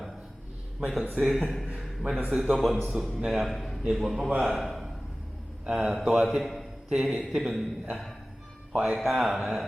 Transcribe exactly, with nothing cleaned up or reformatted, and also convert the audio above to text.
ไม่ต้องซื้อ ไม่ต้องซื้อตัวบนสุดนะครับเหตุผลเพราะว่า ตัวที่ที่ที่เป็น Core ไอ เก้า นะฮะ